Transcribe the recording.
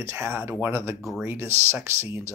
It had one of the greatest sex scenes.